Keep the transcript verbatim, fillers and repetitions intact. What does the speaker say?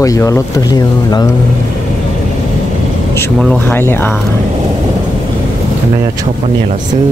Tôi giờ lốt tư liêu lỡ chúng mình lô hai lệ à cái này là cho con này là sư.